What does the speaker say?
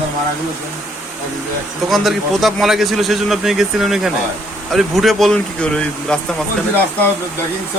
মারা গেল। দোকানদার কি প্রতাপ মারা গেছিল, সেই জন্য আপনি গেছিলেন ওইখানে? হয়। আপনি ভুটে বলেন কি করে ওই রাস্তার মাঝখানে? রাস্তা ব্যাকিং।